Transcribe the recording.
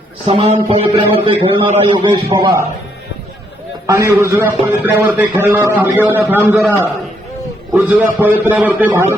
समान पवित्र्यावरती खेळणारा योगेश पवार आणि उजव्या पवित्र्यावरती खेळणारा हलगेवाला, थांब जरा, उजव्या पवित्र्यावरती भारत.